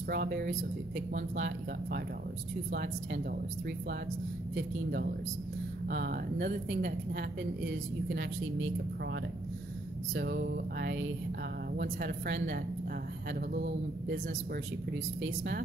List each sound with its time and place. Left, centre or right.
0.1 s a woman's voice: right
5.9 s a woman's voice: right
10.1 s a woman's voice: right
15.2 s a woman's voice: right